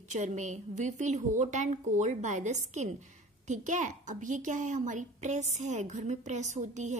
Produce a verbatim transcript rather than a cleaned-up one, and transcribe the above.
Picture में। We feel hot and cold by the skin. ठीक है, अब ये क्या है, हमारी प्रेस है, घर में प्रेस होती है।